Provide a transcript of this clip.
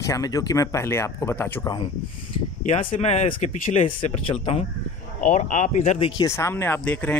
में, जो कि मैं पहले आपको बता चुका हूँ। यहाँ से मैं इसके पिछले हिस्से पर चलता हूँ और आप इधर देखिए, सामने आप देख रहे हैं।